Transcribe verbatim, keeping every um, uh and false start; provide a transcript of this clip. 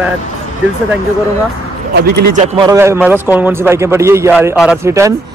मैं दिल से thank you करूँगा। अभी के लिए चेक मारो हमारे पास कौन कौन सी बाइकें पड़ी है। ये R R three ten.